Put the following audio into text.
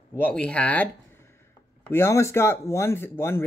What we had. We almost got one.